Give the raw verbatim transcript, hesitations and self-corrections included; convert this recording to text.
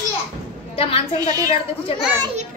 त्या माणसांसाठी रडते तिच्या घरात.